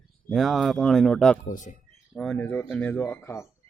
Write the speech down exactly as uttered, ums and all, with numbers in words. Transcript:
ને આ પાણીનો ટાંકો છે. અને જો તમે જો આખા.